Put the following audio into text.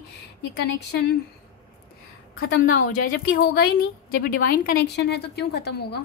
ये कनेक्शन ख़त्म ना हो जाए, जबकि होगा ही नहीं। जब ये डिवाइन कनेक्शन है तो क्यों ख़त्म होगा।